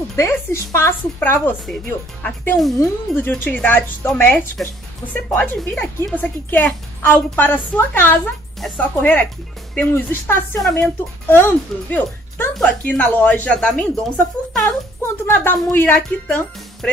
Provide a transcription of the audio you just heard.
Desse espaço para você, viu? Aqui tem um mundo de utilidades domésticas. Você pode vir aqui, você que quer algo para a sua casa, é só correr aqui. Temos estacionamento amplo, viu? Tanto aqui na loja da Mendonça Furtado, quanto na da Muiraquitã.